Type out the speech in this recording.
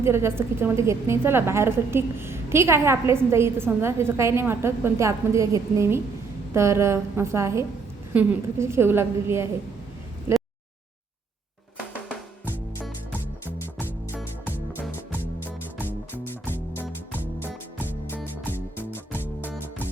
तिला जास्त किचनमध्ये घेत नाही. चला बाहेर असं ठीक ठीक आहे आपले समजा इथं समजा त्याचं काही नाही वाटत, पण ते आतमध्ये काही घेत नाही मी. तर असं आहे. तर कशी खेळू लागलेली आहे.